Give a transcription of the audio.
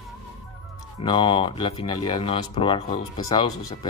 No, la finalidad no es probar juegos pesados o se